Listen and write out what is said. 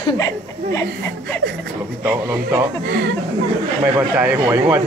ล้มโต๊ะล้มโต๊ะ ไม่พอใจหวยงวด